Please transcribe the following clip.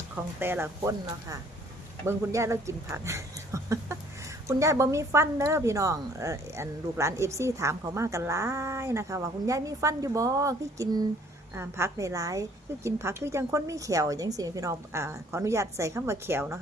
ของแต่ละคนเนาะค่ะ เบิ่งคุณยายเลากินผัก คุณยายบ่มีฟันเด้อพี่น้อง อันลูกหลาน FC ถามเข้ามากันหลายนะคะ ว่าคุณยายมีฟันอยู่บ่ คือกินผักได้หลาย คือกินผักคือจั่งคนมีแข้วจั่งซี้พี่น้อง ขออนุญาตใช้คำว่าแข้วเนาะ